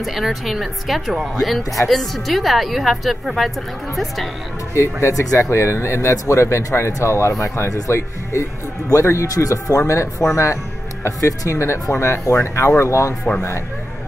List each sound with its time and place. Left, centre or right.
0.0 s a woman's voice: centre
4.7 s speech: left
5.2 s speech: left
5.5 s speech: left
6.9 s speech: left
9.3 s speech: left
11.1 s speech: left